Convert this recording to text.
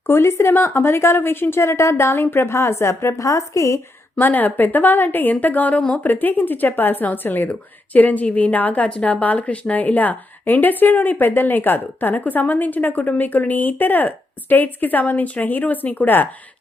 కూలీ సినిమా అమెరికాలో వీక్షించారట డార్లింగ్ ప్రభాస్. ప్రభాస్కి మన పెద్దవాళ్ళంటే ఎంత గౌరవమో ప్రత్యేకించి చెప్పాల్సిన అవసరం లేదు. చిరంజీవి, నాగార్జున, బాలకృష్ణ ఇలా ఇండస్ట్రీలోని పెద్దలనే కాదు, తనకు సంబంధించిన కుటుంబీకులని, ఇతర స్టేట్స్కి సంబంధించిన హీరోస్ని కూడా.